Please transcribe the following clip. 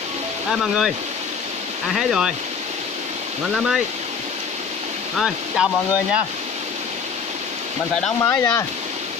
Đây mọi người, ăn hết rồi, ngon lắm ấy. Thôi chào mọi người nha, mình phải đóng máy nha.